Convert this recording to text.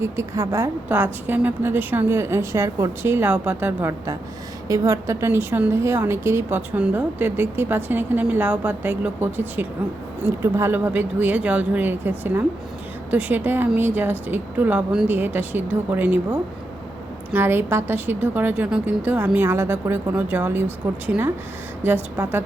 একটি খাবার। তো আজকে আমি আপনাদের সঙ্গে শেয়ার করছি লাউ পাতার ভর্তা। এই ভর্তাটা নিঃসন্দেহে অনেকেরই পছন্দ। তো দেখতেই পাচ্ছেন এখানে আমি লাউ পাতা এগুলো কচি ছিল, একটু ভালোভাবে ধুয়ে জল ঝরিয়ে রেখেছিলাম। তো সেটাই আমি জাস্ট একটু লবণ দিয়ে এটা সিদ্ধ করে নিব। আর এই পাতা সিদ্ধ করার জন্য কিন্তু আমি আলাদা করে কোনো জল ইউজ করছি না, জাস্ট পাতা।